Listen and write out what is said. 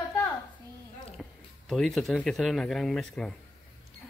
Sí. Todito, tienes que hacer una gran mezcla.